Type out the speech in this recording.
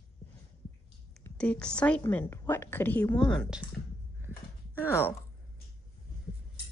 The excitement, what could he want? Oh.